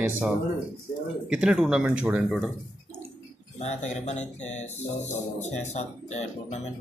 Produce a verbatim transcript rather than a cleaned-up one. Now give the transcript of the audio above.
साल कितने टूर्नामेंट छोड़े हैं टोटल? मैं तकरीबन इत्थे छः सत्त टूर्नामेंट।